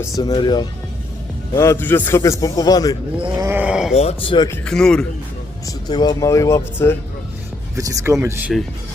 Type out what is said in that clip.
Sceneria. A, tu już jest chłopie spompowany. Patrzcie, jaki knur. Przy tej małej łapce. Wyciskamy dzisiaj.